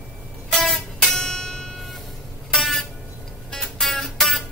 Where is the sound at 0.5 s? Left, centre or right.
Centre.